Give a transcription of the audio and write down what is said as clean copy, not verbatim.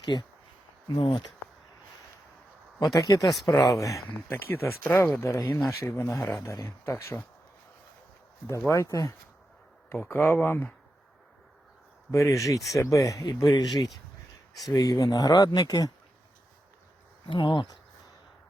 Ну от. Отакі-то справи. Такі-то справи, дорогі наші виноградарі. Так що давайте, пока вам, бережіть себе і бережіть свої виноградники. От.